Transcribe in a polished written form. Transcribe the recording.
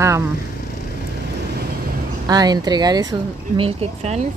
A entregar esos 1000 quetzales.